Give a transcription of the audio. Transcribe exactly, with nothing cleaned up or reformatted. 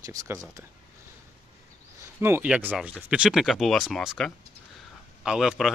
Хотів сказати. Ну, як завжди, в підшипниках була смазка, але в